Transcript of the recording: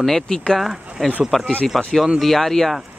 Ética en su participación diaria.